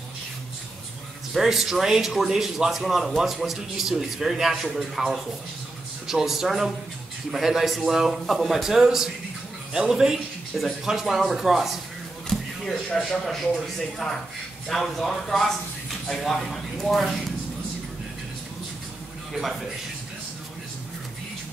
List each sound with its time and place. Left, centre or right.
1.3 s speech: centre
12.3 s a man's voice: centre